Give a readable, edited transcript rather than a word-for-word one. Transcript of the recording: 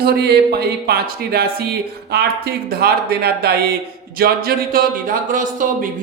ধরে এই পাঁচটি রাশি আর্থিক ধার দেনার দায়ে জর্জরিত, দ্বিধাগ্রস্ত।